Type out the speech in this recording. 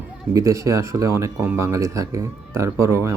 বিদেশে আসলে অনেক কম বাঙালি থাকে, তারপরও।